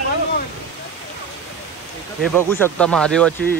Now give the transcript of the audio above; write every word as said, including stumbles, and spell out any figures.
हे बघू शकता महादेवाची.